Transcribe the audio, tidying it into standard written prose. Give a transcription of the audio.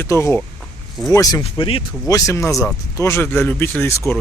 Итого 8 вперед, 8 назад. Тоже для любителей скорости.